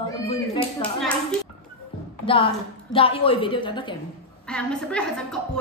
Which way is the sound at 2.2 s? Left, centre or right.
Centre.